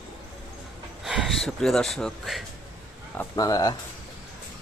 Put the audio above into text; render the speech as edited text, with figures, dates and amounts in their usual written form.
সুপ্রিয় দর্শক, আপনারা।